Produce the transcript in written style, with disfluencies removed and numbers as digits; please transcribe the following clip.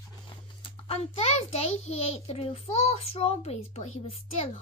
On Thursday, he ate through 4 strawberries, but he was still